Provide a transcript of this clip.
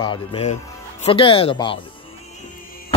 About it, man. Forget about it.